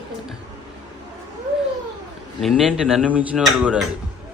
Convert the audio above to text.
నిన్నేంటి నన్ను మించిన వాడు కూడా.